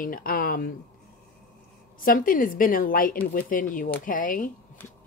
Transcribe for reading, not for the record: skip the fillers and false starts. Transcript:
Something has been enlightened within you, okay?